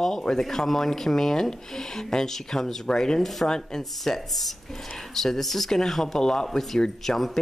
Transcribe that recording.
Or the come on command, and she comes right in front and sits. So this is going to help a lot with your jumping.